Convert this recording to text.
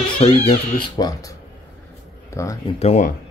Sair dentro desse quarto, tá? Então, ó,